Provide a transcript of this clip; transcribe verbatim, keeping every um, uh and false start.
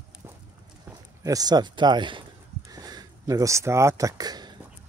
E sad, taj nedostatak.